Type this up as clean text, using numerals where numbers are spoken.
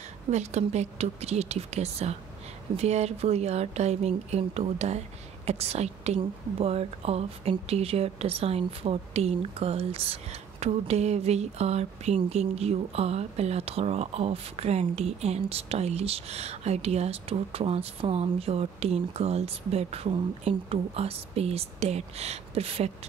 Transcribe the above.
Welcome back to Creative Casa, where we are diving into the exciting world of interior design for teen girls. Today we are bringing you a plethora of trendy and stylish ideas to transform your teen girl's bedroom into a space that perfectly